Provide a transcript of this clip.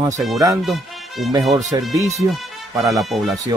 Asegurando un mejor servicio para la población.